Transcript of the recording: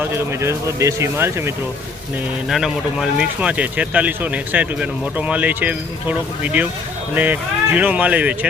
તમે જોઈ શકો, દેશી માલ છે મિત્રો, ને નાના મોટો માલ મિક્સમાં છે. 4661 રૂપિયાનો મોટો માલ એ છે, થોડોક મીડિયમ અને ઝીણો માલ એ છે.